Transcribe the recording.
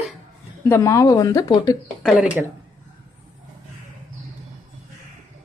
இந்த மாவை வந்து போட்டு கிளறிக்கலாம்.